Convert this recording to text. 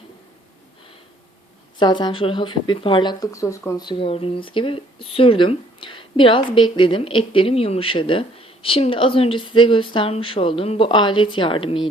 Zaten şöyle hafif bir parlaklık söz konusu gördüğünüz gibi sürdüm. Biraz bekledim. Etlerim yumuşadı. Şimdi az önce size göstermiş olduğum bu alet yardımıyla.